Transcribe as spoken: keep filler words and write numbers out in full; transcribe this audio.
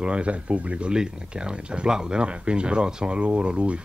Sai, il pubblico lì chiaramente Certo, applaude, no? Quindi certo, certo. però insomma loro, lui.